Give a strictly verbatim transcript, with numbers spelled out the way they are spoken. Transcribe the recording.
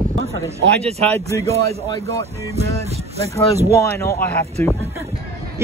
I just had to, guys. I got new merch because why not? I have to.